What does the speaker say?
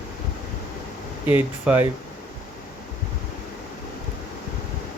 85.